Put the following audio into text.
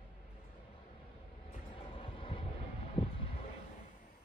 (no speech)